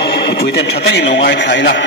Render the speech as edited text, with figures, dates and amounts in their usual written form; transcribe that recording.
Mipui ten tha takin lo ngaithla ila.